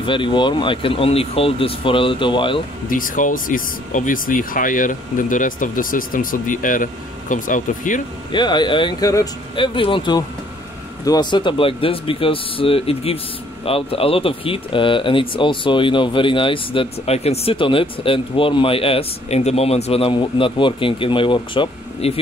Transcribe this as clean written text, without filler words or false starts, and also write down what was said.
Very warm. I can only hold this for a little while. This hose is obviously higher than the rest of the system, so the air comes out of here. Yeah, I encourage everyone to do a setup like this because it gives out a lot of heat, and it's also, you know, very nice that I can sit on it and warm my ass in the moments when I'm not working in my workshop. If you